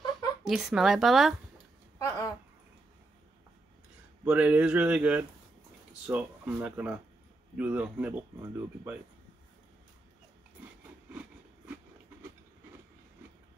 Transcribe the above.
You smell it, Bella? Uh-uh. But it is really good. So I'm not gonna do a little nibble. I'm gonna do a big bite.